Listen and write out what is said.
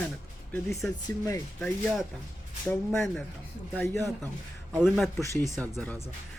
Мене там 50 сімей, та я там, та в мене там, та я там. Але мед по 60 зараза.